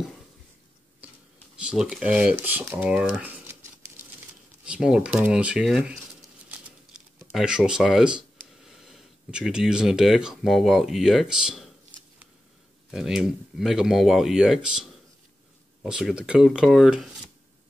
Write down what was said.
Let's look at our smaller promos here. Actual size that you get to use in a deck. Mawile EX and a Mega Mawile EX. Also get the code card.